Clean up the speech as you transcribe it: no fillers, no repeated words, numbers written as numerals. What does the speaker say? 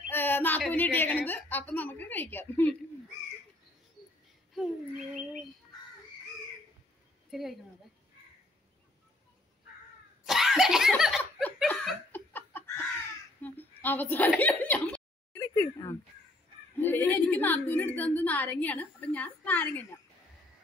നാത്തൂന് കിട്ടിയേക്കണത്. അപ്പൊ നമുക്ക് കഴിക്കാം. ശരി, കഴിക്കണോ? അവസാനം എനിക്ക് നാത്തൂന് എടുത്തത് നാരങ്ങയാണ്. അപ്പൊ ഞാൻ നാരങ്ങ.